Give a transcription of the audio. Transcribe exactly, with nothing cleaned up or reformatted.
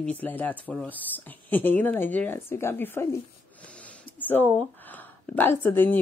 It like that for us. You know, Nigerians, you can be funny. So back to the news.